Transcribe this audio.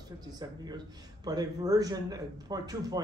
50, 70 years, but a version 2.